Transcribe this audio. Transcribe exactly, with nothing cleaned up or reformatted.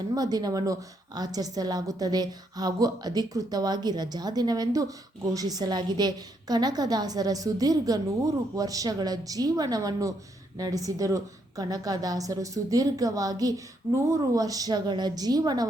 ಜನ್ಮದಿನವನ್ನು ಆಚರಿಸಲಾಗುತ್ತದೆ ಹಾಗೂ ಅಧಿಕೃತವಾಗಿ ರಜಾದಿನವೆಂದು ಘೋಷಿಸಲಾಗಿದೆ. ಕನಕದಾಸರ ಸುದೀರ್ಘ ನೂರು ವರ್ಷಗಳ ಜೀವನವನ್ನು ನಡೆಸಿದರು. ಕನಕದಾಸರು ಸುದೀರ್ಘವಾಗಿ ನೂರು ವರ್ಷಗಳ ಜೀವನ.